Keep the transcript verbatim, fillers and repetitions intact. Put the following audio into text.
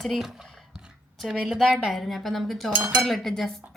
ഇച്ചിരി വലുതായിട്ടായിരുന്നു. അപ്പം നമുക്ക് ചോപ്പറിലിട്ട് ജസ്റ്റ്.